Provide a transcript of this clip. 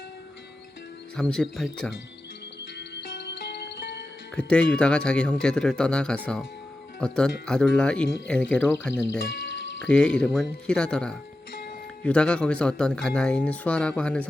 38장. 그때 유다가 자기 형제들을 떠나가서 어떤 아둘라임에게로 갔는데 그의 이름은 히라더라. 유다가 거기서 어떤 가나인 수아라고 하는